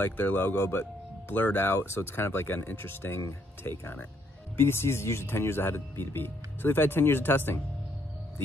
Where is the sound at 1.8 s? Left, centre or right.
Left.